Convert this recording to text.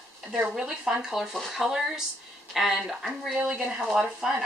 They're really fun, colorful colors, and I'm really going to have a lot of fun.